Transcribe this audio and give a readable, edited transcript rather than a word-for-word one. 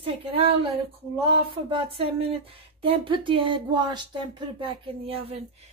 Take it out, let it cool off for about 10 minutes, then put the egg wash, then put it back in the oven.